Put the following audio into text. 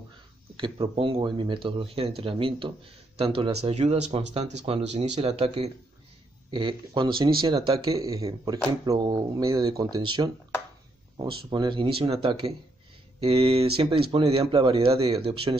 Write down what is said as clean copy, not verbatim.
Que propongo en mi metodología de entrenamiento, tanto las ayudas constantes cuando se inicia el ataque, por ejemplo, un medio de contención, vamos a suponer, inicia un ataque, siempre dispone de amplia variedad de opciones.